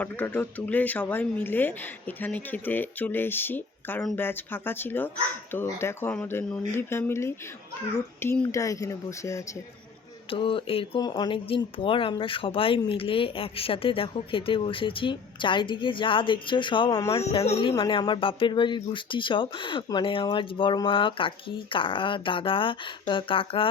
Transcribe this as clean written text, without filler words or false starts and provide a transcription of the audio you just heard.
Photo টটো তুলে সবাই মিলে এখানে খেতে চলে এসেছি, কারণ ব্যাচ ফাঁকা ছিল। তো দেখো আমাদের নন্দী ফ্যামিলি পুরো টিমটা এখানে বসে আছে। তো এরকম অনেক দিন পর আমরা সবাই মিলে একসাথে দেখো খেতে বসেছি। চারিদিকে যা দেখছো সব আমার ফ্যামিলি, মানে আমার বাপের বাড়ির গোষ্ঠী সব, মানে আমার বড় মা, কাকি, দাদা, কাকা।